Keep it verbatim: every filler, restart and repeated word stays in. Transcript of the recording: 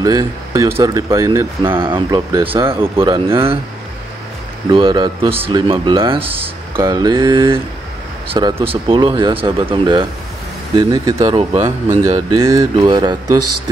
User defined. Nah, amplop desa ukurannya dua ratus lima belas kali seratus sepuluh ya sahabat Om ya. Ini kita rubah menjadi dua ratus.